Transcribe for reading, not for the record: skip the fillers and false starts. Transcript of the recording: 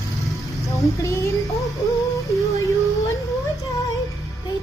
ส่งกลิ่นอบอุ่นยั่วยวนหัวใจ ไป